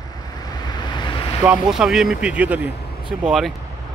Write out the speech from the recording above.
Que a moça havia me pedido ali. Simbora, hein?